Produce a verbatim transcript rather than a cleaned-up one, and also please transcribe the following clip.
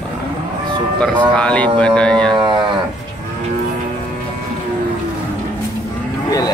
Super sekali badannya.